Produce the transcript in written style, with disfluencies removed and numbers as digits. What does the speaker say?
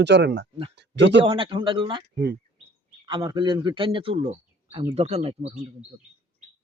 চড়েন না। না। যত ওখানে একটা হুন্ডা গেল না, আমার কইলে আমি টাইনে তুললো, আমি দরকার নাই তোমার হুন্ডা কিনতে।